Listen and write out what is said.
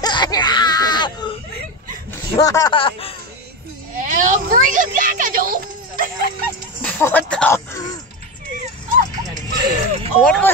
What the? What was